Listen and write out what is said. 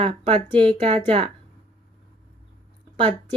paccekā ca